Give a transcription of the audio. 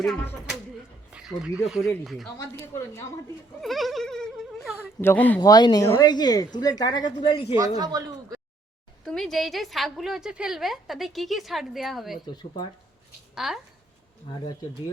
ও video করে লিখে। যখন ভয় নেই। হয়েছে, তুলে তার আগে তুলে লিখে। তুমি যেই যেই শাকগুলো হচ্ছে ফেলবে, তাতে কি কি সার দেওয়া হবে? তো সুপার। আর? আর হচ্ছে।